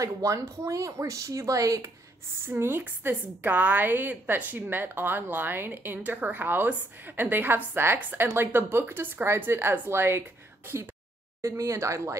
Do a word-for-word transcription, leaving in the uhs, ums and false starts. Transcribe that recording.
Like one point where she like sneaks this guy that she met online into her house and they have sex, and like the book describes it as like he me and I like.